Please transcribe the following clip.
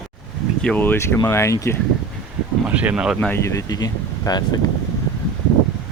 Такі вулички маленькі. Машина одна їде тільки, песик.